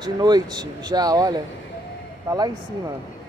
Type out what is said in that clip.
De noite já, olha. Tá lá em cima.